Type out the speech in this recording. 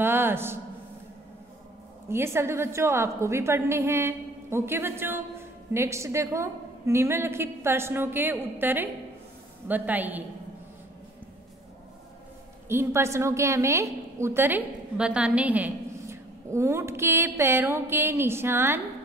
घास। ये शब्द बच्चों आपको भी पढ़ने हैं। ओके बच्चों, नेक्स्ट देखो, निम्नलिखित प्रश्नों के उत्तर बताइए। इन प्रश्नों के हमें उत्तर बताने हैं। ऊंट के पैरों के निशान।